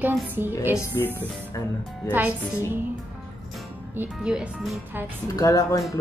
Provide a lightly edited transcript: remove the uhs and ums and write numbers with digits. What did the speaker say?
Can see USB to, ano, Type C. USB Type C. Kala ko.